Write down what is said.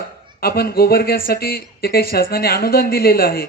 आपण गोबर गॅससाठी जे काही शासनाने अनुदान दिलेलं आहे.